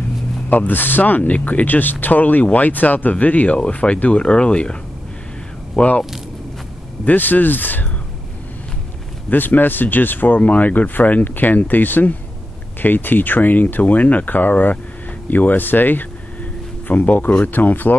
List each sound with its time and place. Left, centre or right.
0.5 s speech: left
5.8 s speech: left
7.1 s speech: left
9.3 s speech: left